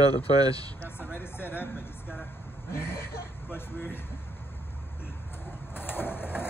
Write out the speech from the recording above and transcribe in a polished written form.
The push. That's already set up. I just gotta push weird.